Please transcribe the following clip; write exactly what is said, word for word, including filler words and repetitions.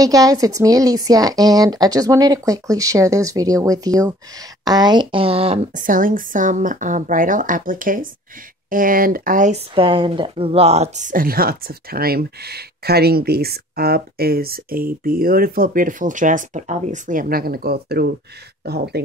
Hey guys, it's me, Alicia, and I just wanted to quickly share this video with you. I am selling some uh, bridal appliques, and I spend lots and lots of time cutting these up. Is a beautiful, beautiful dress, but obviously I'm not gonna go through the whole thing.